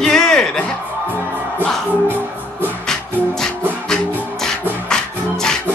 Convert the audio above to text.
Yeah.